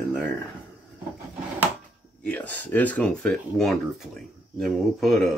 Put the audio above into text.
In there. Yes, it's going to fit wonderfully. Then we'll put a